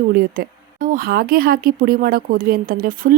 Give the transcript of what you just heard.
ಉಳಿಯುತ್ತೆ. ನಾವು ಹಾಗೆ ಹಾಕಿ ಪುಡಿ ಮಾಡೋಕೆ ಹೋದ್ವಿ ಅಂತಂದರೆ ಫುಲ್.